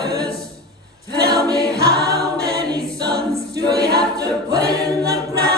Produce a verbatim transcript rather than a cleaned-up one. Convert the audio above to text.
Tell me how many sons do we have to put in the ground?